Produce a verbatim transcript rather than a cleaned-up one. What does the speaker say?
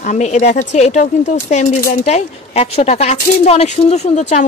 আমি এ দেখাচ্ছি, এটাও কিন্তু সেম ডিজাইনটাই একশো টাকা। আজকে কিন্তু অনেক সুন্দর সুন্দর চামচ।